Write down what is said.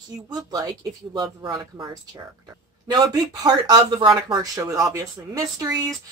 You would like if you love the Veronica Mars character. Now, a big part of the Veronica Mars show is obviously mysteries.